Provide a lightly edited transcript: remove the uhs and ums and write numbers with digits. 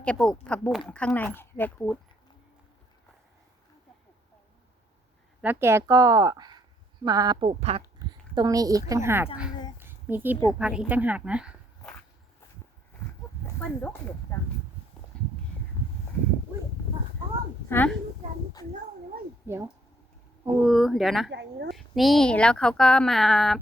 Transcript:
แกปลูกผักบุ้งข้างในแวคคูด แล้วแกก็มาปลูกผักตรงนี้อีกต่างหาก มีที่ปลูกผักอีกต่างหากนะ แอปเปิ้ลดกดกจัง อุ้ยอ้อม ฮะ ลูกยันลูกเลี้ยวเลย เดี๋ยว เดี๋ยวนะ ใหญ่เลย นี่แล้วเขาก็มา